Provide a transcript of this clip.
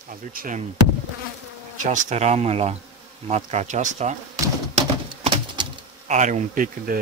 Aducem această ramă la matca aceasta. Are un pic de